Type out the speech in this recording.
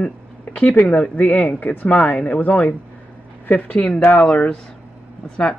Keeping the ink, it's mine. It was only $15. It's not